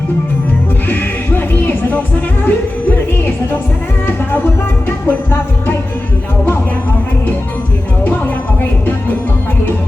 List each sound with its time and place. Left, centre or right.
1.4 s music: left
5.0 s music: left